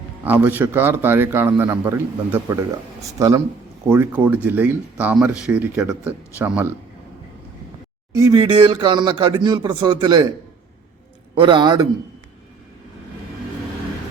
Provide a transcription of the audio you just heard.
ആവശ്യക്കാർ താഴെ കാണുന്ന നമ്പറിൽ ബന്ധപ്പെടുക. സ്ഥലം കോഴിക്കോട് ജില്ലയിൽ താമരശ്ശേരിക്കടുത്ത് ചമൽ. ഈ വീഡിയോയിൽ കാണുന്ന കടിഞ്ഞൂൽ പ്രസവത്തിലെ ഒരാടും.